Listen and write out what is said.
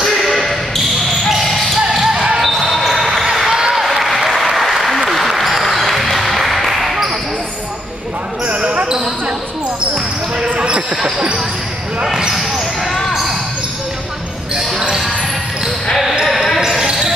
他可能做错。